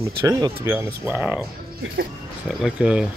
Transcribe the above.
Material, to be honest. Wow. Is that like a